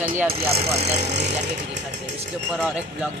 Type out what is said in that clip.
चलिए अभी आपको अंदर ले जाके भी दिखाते हैं, इसके ऊपर और एक ब्लॉग।